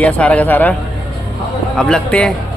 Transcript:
सारा का सारा। अब लगते हैं।